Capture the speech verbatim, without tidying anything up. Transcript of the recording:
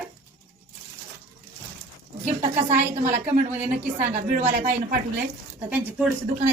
Gift कसं आहे तर मला कमेंटमध्ये नक्कीच सांगा. बीडवाल्या ताईनं पाठवलंय, तर त्यांचे थोडेसे दुकान.